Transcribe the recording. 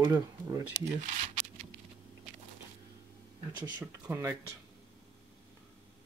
Right here, which I should connect.